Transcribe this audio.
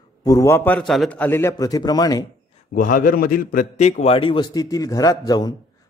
पूर्वापार चालत आलेल्या प्रथेप्रमाणे गुहागरमधील प्रत्येक वाडी वस्तीतील घरात जाऊन.